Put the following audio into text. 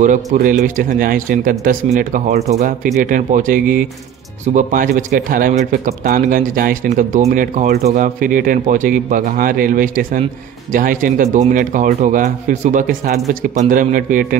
Gorakhpur railway station, जहां इस train का 10 मिनट का हॉल्ट होगा। फिर ये ट्रेन पहुंचेगी सुबह 5:18 पर कप्तानगंज, जहां इस ट्रेन का 2 मिनट का हॉल्ट होगा। फिर ये ट्रेन पहुंचेगी बगहा रेलवे स्टेशन, जहां इस ट्रेन का 2 मिनट का हॉल्ट होगा। फिर सुबह के 7:15 पर ये ट्रेन